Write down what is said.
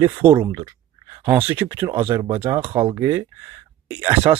Forumdur. Hansı ki, bütün Azərbaycan xalqı əsas.